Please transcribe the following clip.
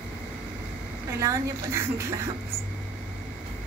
Kailangan niya pa ng gloves.